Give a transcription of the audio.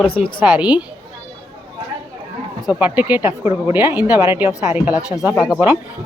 ஒரு silk saree. So பட்டுக்கே tough கொடுக்கக்கூடிய இந்த variety of saree collections தான் பார்க்க போகிறோம்.